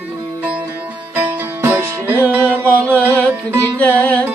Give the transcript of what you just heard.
Başım alıp giden.